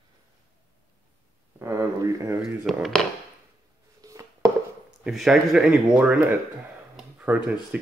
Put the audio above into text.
And I'll use that one. If your shaker's got any water in it, protein sticks.